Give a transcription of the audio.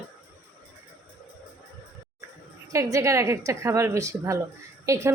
এক এক জায়গার এক একটা খাবার বেশি ভালো। এখান।